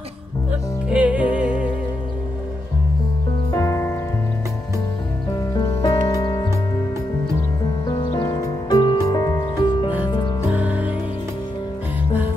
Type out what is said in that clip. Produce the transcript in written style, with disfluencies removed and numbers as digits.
Again.